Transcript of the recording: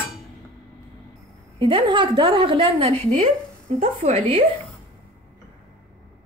إذا هكذا راه غلالنا الحليب، نطفو عليه.